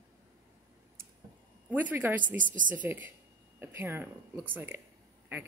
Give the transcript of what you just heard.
With regards to these specific apparent, looks like